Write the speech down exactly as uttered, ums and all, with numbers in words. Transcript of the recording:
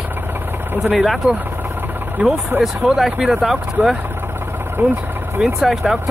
Unsere Lattel. Ich hoffe, es hat euch wieder taugt, gell? Und wenn es euch taugt